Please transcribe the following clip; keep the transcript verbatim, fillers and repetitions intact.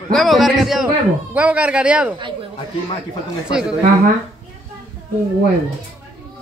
Huevo gargareado. Huevo. Huevo gargareado. Aquí más, aquí falta un espacio. Sí, Ajá. Un huevo.